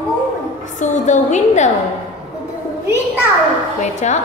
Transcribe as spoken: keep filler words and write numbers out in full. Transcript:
Through the window. The window. Great job.